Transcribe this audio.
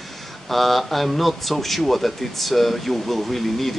I'm not so sure that it's you will really need.